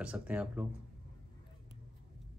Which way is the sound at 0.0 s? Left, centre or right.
Centre.